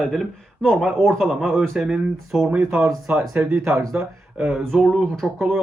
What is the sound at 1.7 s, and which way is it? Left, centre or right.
Speech, centre.